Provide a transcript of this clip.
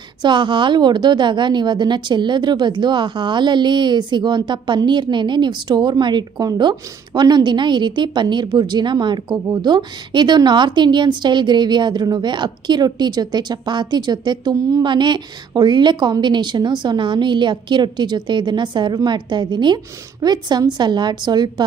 So ಆ ಹಾಲು ಒಡೆದೋದಾಗ ನೀವು ಅದನ್ನು ಚೆಲ್ಲೋದ್ರ ಬದಲು ಆ ಹಾಲಲ್ಲಿ ಸಿಗುವಂಥ ಪನ್ನೀರ್ನೇ ನೀವು ಸ್ಟೋರ್ ಮಾಡಿಟ್ಕೊಂಡು ಒಂದೊಂದು ದಿನ ಈ ರೀತಿ ಪನ್ನೀರ್ ಬುರ್ಜಿನ ಮಾಡ್ಕೋಬೋದು. ಇದು north Indian style gravy ಆದ್ರೂ ಅಕ್ಕಿ ರೊಟ್ಟಿ ಜೊತೆ, ಚಪಾತಿ ಜೊತೆ ತುಂಬಾ ಒಳ್ಳೆ ಕಾಂಬಿನೇಷನು. ಸೊ ನಾನು ಇಲ್ಲಿ ಅಕ್ಕಿ ರೊಟ್ಟಿ ಜೊತೆ ಇದನ್ನು ಸರ್ವ್ ಮಾಡ್ತಾಯಿದ್ದೀನಿ with some salad ಸ್ವಲ್ಪ.